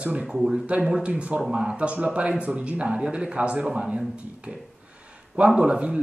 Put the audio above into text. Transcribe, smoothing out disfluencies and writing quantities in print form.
Colta e molto informata sull'apparenza originaria delle case romane antiche. Quando la villa